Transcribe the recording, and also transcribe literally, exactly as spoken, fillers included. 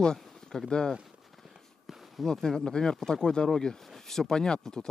Когда, ну, например, по такой дороге все понятно, тут.